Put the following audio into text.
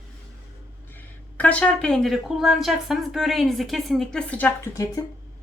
Kaşar peyniri kullanacaksanız böreğinizi kesinlikle sıcak tüketin.